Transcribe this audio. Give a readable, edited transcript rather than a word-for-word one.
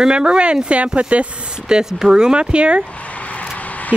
Remember when Sam put this broom up here? He